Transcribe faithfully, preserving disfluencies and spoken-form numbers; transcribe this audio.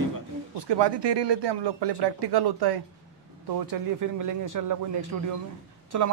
उसके बाद ही थ्योरी लेते हैं हम लोग, पहले प्रैक्टिकल होता है। तो चलिए फिर मिलेंगे इंशाल्लाह कोई नेक्स्ट वीडियो में। चलो।